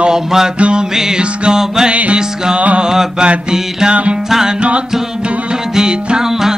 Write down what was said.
آمدم ایستگاه به ایستگاه، به دیلم تنها تو بودی.